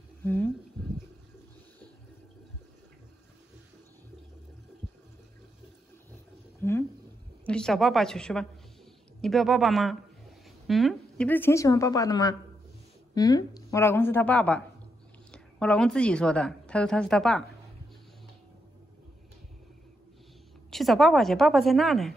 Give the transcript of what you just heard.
嗯？嗯？你去找爸爸去是吧？你不要爸爸吗？嗯？你不是挺喜欢爸爸的吗？嗯？我老公是他爸爸，我老公自己说的，他说他是他爸。去找爸爸去，爸爸在那呢。